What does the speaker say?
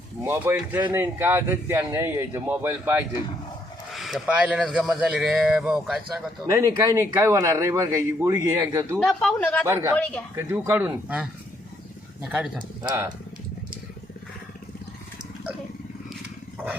मोबाईलचं नाही का तर त्यांना नाही यायचं मोबाईल पाहायचं. ते पाहिल्यानंच गमत झाली रे भाऊ, काय सांगतो. नाही नाही, काही नाही, काय होणार नाही बरं का. ही गोळी घे एकदा तू. न पाहू नका आता, बरं का? गोळी घ्या. का देऊ काढून? हा, नाही काढतो. हा.